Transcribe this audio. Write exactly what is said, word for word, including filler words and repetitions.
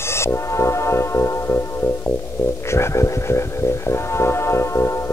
Trap.